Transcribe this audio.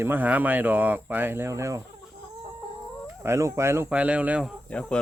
มาหาใหม่ดอกไปเร็วๆ ไปลูกไปลูกไปเร็วๆ เดี๋ยวเปิด